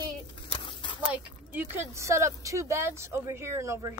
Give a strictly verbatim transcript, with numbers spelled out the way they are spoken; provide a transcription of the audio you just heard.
Like, you could set up two beds over here and over here.